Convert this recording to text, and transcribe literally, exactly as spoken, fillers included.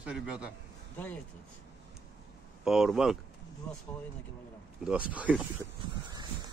Ребята. Да, этот. Пауэрбанк? Два с половиной килограмма. Два с половиной.